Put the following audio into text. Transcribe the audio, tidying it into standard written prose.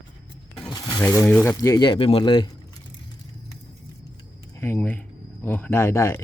อะไรก็ไม่รู้ครับ เยอะแยะไปหมดเลย แห้งไหมโอ้ได้ได้